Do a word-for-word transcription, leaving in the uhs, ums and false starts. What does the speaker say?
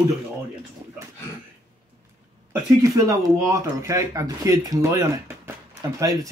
The audience. I think you fill that with water, okay? And the kid can lie on it and play the